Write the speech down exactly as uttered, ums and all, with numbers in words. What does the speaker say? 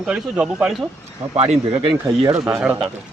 કરીશું, જોબુ પાડીશું. હા, પાડીને ભેગા કરીને ખાઈએ હેડો. હા, હેડો તાણ.